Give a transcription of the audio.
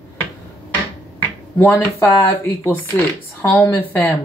1 and 5 equals 6. Home and family.